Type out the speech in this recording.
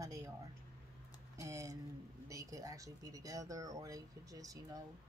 They are. And they could actually be together, or they could just, you know,